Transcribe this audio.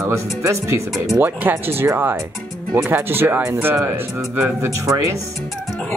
What's this piece of paper? What catches your eye? What catches your eye in this image? The trace.